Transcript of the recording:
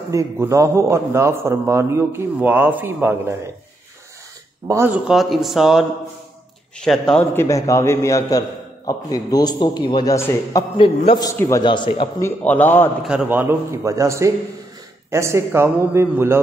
अपने गुनाहों और नाफरमानियों की मुआफ़ी मांगना है। बाज़ औक़ात इंसान शैतान के बहकावे में आकर अपने दोस्तों की वजह से, अपने नफ्स की वजह से, अपनी औलाद घर वालों की वजह से ऐसे कामों में।